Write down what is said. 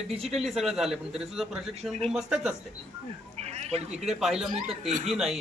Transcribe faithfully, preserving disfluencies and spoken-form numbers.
Digitally सगळं झालं, पण तरी सुद्धा प्रोजेक्शन रूम असतेच असते. पण इकडे पाहिलं मी तर तेही नाही.